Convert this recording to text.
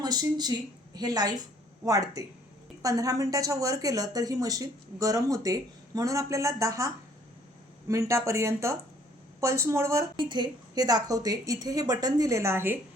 मशीनची हे लाईफ वाढते. 15 मिनिटाच्या वर केलं तर ही मशीन गरम होते, म्हणून आपल्याला 10 मिनिटापर्यंत पल्स मोडवर इथे हे दाखवते. इथे हे बटन दिलेलं आहे.